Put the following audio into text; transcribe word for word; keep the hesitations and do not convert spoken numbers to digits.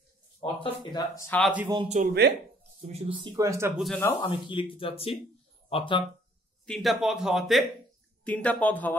অর্থাৎ এটা সারা জীবন চলবে। তুমি শুধু সিকোয়েন্সটা বুঝে নাও আমি কি লিখতে চাচ্ছি। অর্থাৎ তিনটা পদ হওয়াতে তিনটা পদ হওয়া।